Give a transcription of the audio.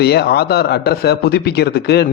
ஆதார் அட்ரஸை புதுப்பிக்கிறதுக்கு.